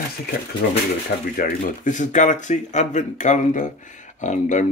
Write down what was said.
Because I'm thinking of the Cadbury Dairy Milk. This is Galaxy Advent Calendar, and I'm